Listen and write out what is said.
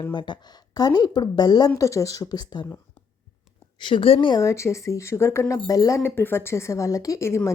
అనమాట. కానీ ఇప్పుడు బెల్లంతో చేసి చూపిస్తాను. షుగర్ని అవాయిడ్ చేసి షుగర్ కన్నా బెల్లాన్ని ప్రిఫర్ చేసే వాళ్ళకి ఇది.